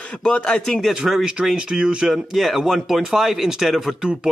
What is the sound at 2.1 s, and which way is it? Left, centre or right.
Speech, centre.